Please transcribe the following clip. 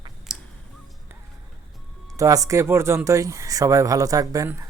তো আজকে এ পর্যন্তই, সবাই ভালো থাকবেন।